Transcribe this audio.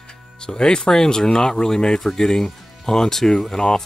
So A-frames are not really made for getting onto and off.